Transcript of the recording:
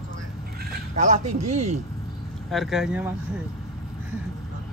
Kalah tinggi. Harganya, Mas.